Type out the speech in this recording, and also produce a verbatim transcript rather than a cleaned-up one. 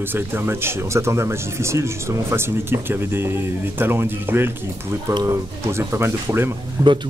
Ça a été un match, on s'attendait à un match difficile, justement face à une équipe qui avait des, des talents individuels qui pouvaient pas poser pas mal de problèmes. But.